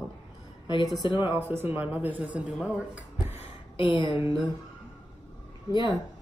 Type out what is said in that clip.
I get to sit in my office and mind my business and do my work. And yeah.